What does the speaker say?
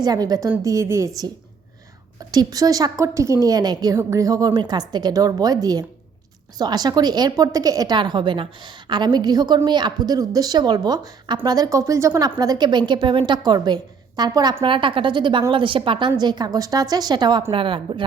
যে আমি বেতন দিয়ে দিয়েছি। টিপসই স্বাক্ষর ঠিকই নিয়ে নেয় গৃহকর্মীর কাছ থেকে ডর ভয় দিয়ে। সো আশা করি এরপর থেকে এটা আর হবে না। আর আমি গৃহকর্মী আপুদের উদ্দেশ্যে বলবো, আপনাদের কপিল যখন আপনাদেরকে ব্যাংকে পেমেন্টটা করবে, তারপর আপনারা টাকাটা যদি বাংলাদেশে পাঠান, যে কাগজটা আছে সেটাও আপনারা।